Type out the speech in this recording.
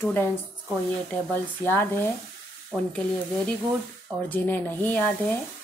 Students को ये tables याद है उनके लिए वेरी गुड, और जिन्हें नहीं याद है।